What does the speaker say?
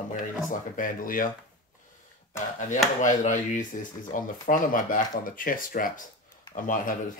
I'm wearing this like a bandoleer. And the other way that I use this is on the front of my back, on the chest straps. I might have it